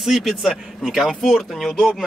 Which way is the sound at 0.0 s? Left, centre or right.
Centre.